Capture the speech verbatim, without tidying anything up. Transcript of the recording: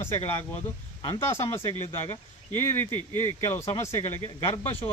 ಸಮಸ್ಯೆಗಳಾಗ್ಬೋದು. ಅಂಥ ಸಮಸ್ಯೆಗಳಿದ್ದಾಗ ಈ ರೀತಿ ಈ ಕೆಲವು ಸಮಸ್ಯೆಗಳಿಗೆ ಗರ್ಭಶೋಧ.